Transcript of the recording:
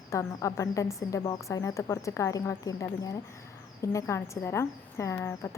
തന്നു. അബണ്ടൻസിന്റെ ബോക്സ്. അതിനകത്ത് കുറച്ച് കാര്യങ്ങളൊക്കെ ഉണ്ട്, അത് ഞാൻ പിന്നെ കാണിച്ചു തരാം.